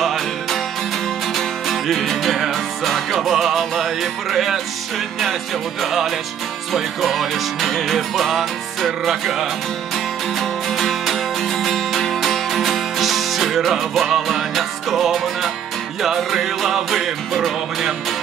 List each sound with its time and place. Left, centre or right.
0.0 s music: centre
5.8 s music: centre